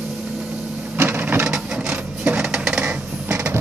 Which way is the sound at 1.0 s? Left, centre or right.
Right.